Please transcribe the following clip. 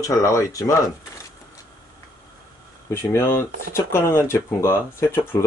잘 나와 있지만 보시면 세척 가능한 제품과 세척 불가.